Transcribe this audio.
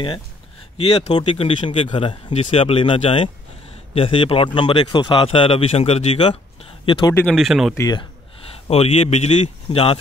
ये authority condition के घर है जिसे आप लेना चाहें। जैसे ये प्लॉट नंबर 107 है रविशंकर जी का, ये अथॉरिटी कंडीशन होती है। और ये बिजली जहाँ।